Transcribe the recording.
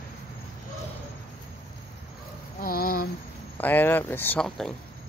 I add up to something.